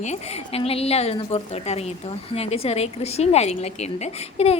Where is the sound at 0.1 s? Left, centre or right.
Left.